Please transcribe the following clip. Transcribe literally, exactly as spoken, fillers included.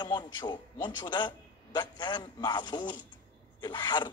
مونشو. مونشو ده ده كان معبود الحرب.